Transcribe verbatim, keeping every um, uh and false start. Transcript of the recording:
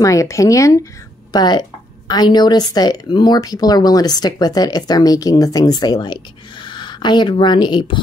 My opinion, but I noticed that more people are willing to stick with it if they're making the things they like. I had run a